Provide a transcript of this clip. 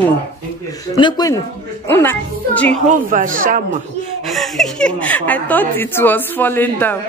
Nekwenu, una Jehovah Shammah. I thought it was falling down.